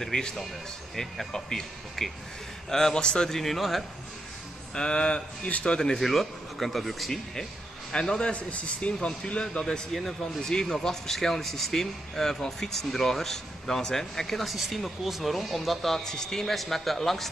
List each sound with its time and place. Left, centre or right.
0.0 s a man's voice: centre
4.7 s a man's voice: centre
5.9 s speech: centre
7.9 s a man's voice: centre